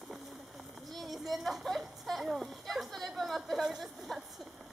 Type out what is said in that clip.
Žíni z jednorožce. Jo. Já už to nepamatuju, já už se ztrácím.